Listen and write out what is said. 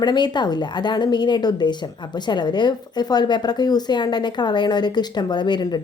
നമ്മുടെ മേത്താവില്ല. അതാണ് മെയിനായിട്ട് ഉദ്ദേശം. അപ്പോൾ ചിലവർ ഫോയിൽ പേപ്പറൊക്കെ യൂസ് ചെയ്യാണ്ട് തന്നെ കളർ ചെയ്യണവരൊക്കെ ഇഷ്ടം പോലെ പേരുണ്ട്.